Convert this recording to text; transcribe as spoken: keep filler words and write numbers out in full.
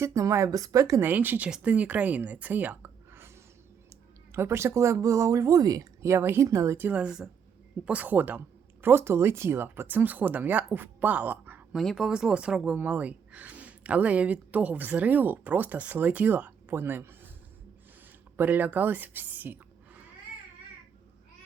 Немає безпеки на іншій частині країни. Це як? Вибачте, коли я була у Львові, я вагітна летіла з... по сходам. Просто летіла по цим сходам. Я впала. Мені повезло, срок був малий. Але я від того взриву просто слетіла по ним. Перелякались всі.